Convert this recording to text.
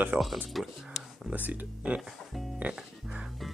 Dafür auch ganz cool. Und das sieht.